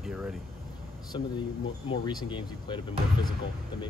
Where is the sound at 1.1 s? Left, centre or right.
Centre.